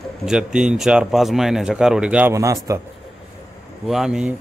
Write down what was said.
ज्या 3, 4, 5 महिन्याच्या कारवडी गाभण असतात व आम्ही.